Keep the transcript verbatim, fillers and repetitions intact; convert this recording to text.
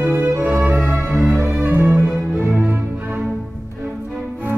(no speech)